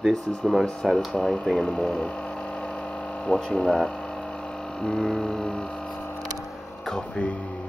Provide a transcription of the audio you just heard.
This is the most satisfying thing in the morning. Watching that. Coffee.